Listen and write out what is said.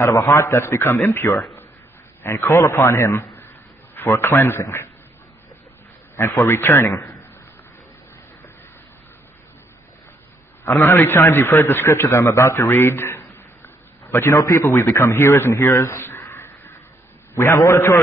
Out of a heart that's become impure and call upon Him for cleansing and for returning. I don't know how many times you've heard the scripture that I'm about to read, but you know, people, we've become hearers and hearers. We have auditory